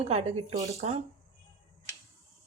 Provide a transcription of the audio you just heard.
കടുക് ഇട്ട് കൊടുക്കാം.